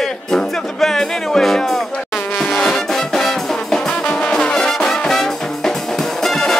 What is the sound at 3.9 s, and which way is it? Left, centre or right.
Music, centre.